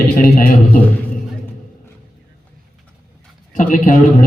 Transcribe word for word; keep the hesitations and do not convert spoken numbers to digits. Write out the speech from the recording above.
ठिकाणी तयार होतो. चांगले खेळाडू.